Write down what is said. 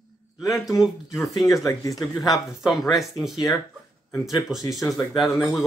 Learn to move your fingers like this. Look, you have the thumb resting here in three positions like that, and then we